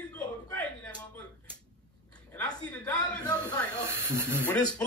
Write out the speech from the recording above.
Going crazy, that motherfucker. And I see the dollars, I'm like, oh. When it's